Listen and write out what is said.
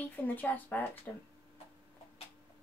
Beef in the chest by accident.